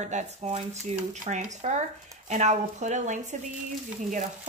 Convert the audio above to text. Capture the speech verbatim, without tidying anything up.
That's going to transfer, and I will put a link to these. You can get a